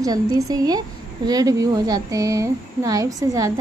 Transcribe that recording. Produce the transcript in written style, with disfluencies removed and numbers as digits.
जल्दी से ये रेड भी हो जाते हैं। नाइफ से ज़्यादा।